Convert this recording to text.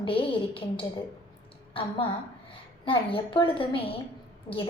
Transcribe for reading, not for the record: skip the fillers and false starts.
இருக்கின்றது. அம்மா, நான் எப்பொழுதுமே.